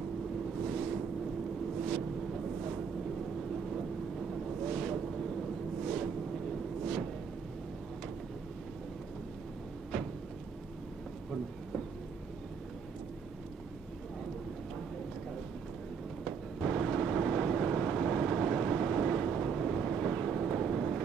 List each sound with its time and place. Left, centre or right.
0.6 s boat: centre
16.3 s vehicle: centre